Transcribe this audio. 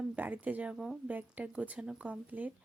বাড়িতে যাব, ব্যাগটা গোছানো কমপ্লিট।